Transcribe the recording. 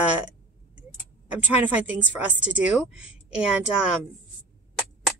I'm trying to find things for us to do. And